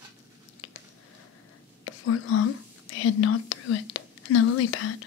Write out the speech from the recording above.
Before long, they had gnawed through it, and the lily pad